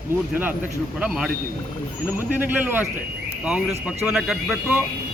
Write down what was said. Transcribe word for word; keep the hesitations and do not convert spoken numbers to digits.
ಮೂರು ಜನ ಅಧ್ಯಕ್ಷರು ಕೂಡ ಮಾಡಿದ್ದೀವಿ. ಇನ್ನು ಮುಂದಿನ ದಿನಗಳಲ್ಲೂ ಅಷ್ಟೇ, ಕಾಂಗ್ರೆಸ್ ಪಕ್ಷವನ್ನು ಕಟ್ಟಬೇಕು.